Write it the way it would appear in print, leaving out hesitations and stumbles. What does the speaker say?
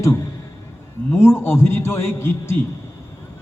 মোৰ অভিনীত এই গীতটি।